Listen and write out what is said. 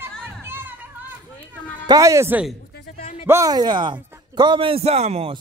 Cállese. Vaya, comenzamos.